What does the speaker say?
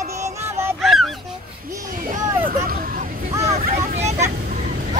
देना वजतु।